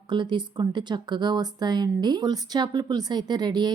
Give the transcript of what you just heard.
ముక్కలు తీసుకుంటే చక్కగా వస్తాయండి. పులుసు చేపల పులుసు అయితే రెడీ.